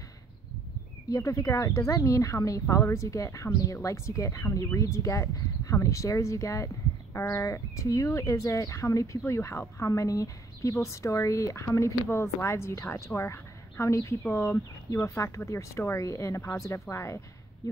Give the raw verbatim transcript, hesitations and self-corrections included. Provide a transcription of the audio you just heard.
You have to figure out, does that mean how many followers you get, how many likes you get, how many reads you get, how many shares you get? Or to you, is it how many people you help, how many people's story, how many people's lives you touch, or how many people you affect with your story in a positive way? You